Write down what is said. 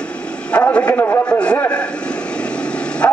How's it going to represent?